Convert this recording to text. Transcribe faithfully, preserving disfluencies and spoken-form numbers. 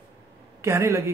कहने लगे।